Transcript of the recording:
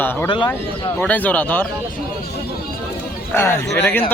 ওটা লয়, ওটাই জোড়া ধর। এটা কিন্তু।